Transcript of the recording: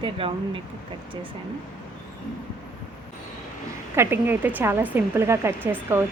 Round neck cut చేశాను. Cutting అయితే చాలా సింపుల్గా కట్ చేసుకోవచ్చు.